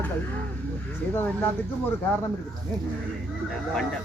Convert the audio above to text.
செய்தது எல்லாத்துக்கும் ஒரு காரணம் இருக்குதானே.